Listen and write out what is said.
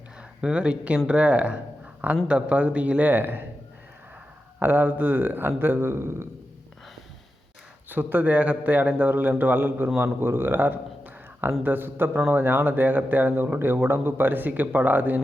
விவரிக்கின்ற அந்த பகுதியிலே, அதாவது அந்த சுத்த தேகத்தை அடைந்தவர்கள் என்று வள்ளல் பெருமான் கூறுகிறார். அந்த சுத்த பிரணவ ஞான தேகத்தை அடைந்தவர்களுடைய உடம்பு பரிசிக்கப்படாது.